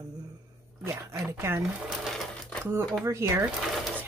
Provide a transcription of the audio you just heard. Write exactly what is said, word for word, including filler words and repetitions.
Um, yeah, and again, glue over here.